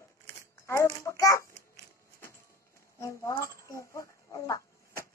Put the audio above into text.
Ayo buka. Tembok, tembok, tembok.